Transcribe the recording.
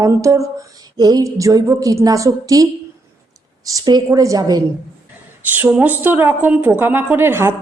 অন্তর এই জৈব কীটনাশকটি স্প্রে করে যাবেন। সমস্ত রকম পোকামাকড়ের হাত।